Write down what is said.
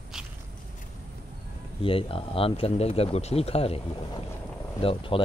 ये आम के अंदर का गुठली खा रही हो? दो थोड़ा।